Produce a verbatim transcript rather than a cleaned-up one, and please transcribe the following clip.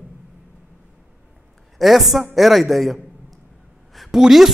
Essa era a ideia. Por isso